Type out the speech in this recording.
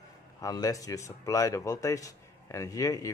unless you supply the voltage. And here,